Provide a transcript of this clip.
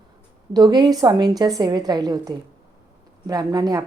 दोघेही स्वामींच्या सेवेत राहिले होते. ब्राह्मणाने.